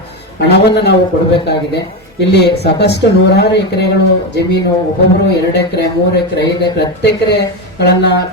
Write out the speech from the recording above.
ಹಣವನ್ನು ನಾವು ಕೊಡಬೇಕಾಗಿದೆ. ಇಲ್ಲಿ ಸಾಕಷ್ಟು ನೂರಾರು ಎಕರೆಗಳು ಜಮೀನು, ಒಬ್ಬೊಬ್ಬರು 2 ಎಕರೆ, 3 ಎಕರೆ, 5 ಎಕರೆ, 10 ಎಕರೆಗಳನ್ನ.